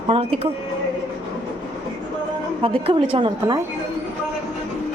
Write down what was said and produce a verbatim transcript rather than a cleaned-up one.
ഉണർത്തിക്കോ, പതുക്കെ വിളിച്ചുണർത്തണേ.